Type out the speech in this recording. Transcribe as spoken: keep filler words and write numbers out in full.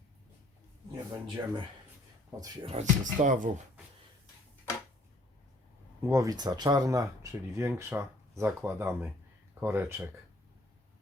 Nie będziemy otwierać zestawu. Głowica czarna, czyli większa. Zakładamy koreczek.